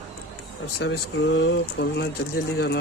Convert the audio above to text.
अब सब स्क्रू खोलना जल्दी जल्दी करना।